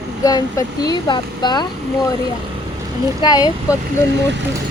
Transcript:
गणपती बाप्पा मोरया. आणि काय आहे? पतलून मोठी.